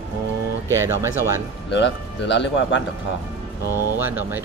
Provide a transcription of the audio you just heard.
อ๋อแก่ดอกไม้สวรรค์ หรือเราเรียกว่าว่านดอกทอง อ๋อว่านดอกไม้